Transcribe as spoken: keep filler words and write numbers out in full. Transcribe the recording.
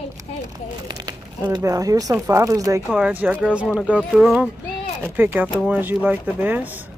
What about, here's some Father's Day cards. Y'all girls wanna go through them and pick out the ones you like the best?